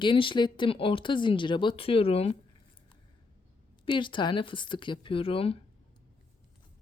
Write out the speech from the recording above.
Genişlettim. Orta zincire batıyorum. Bir tane fıstık yapıyorum.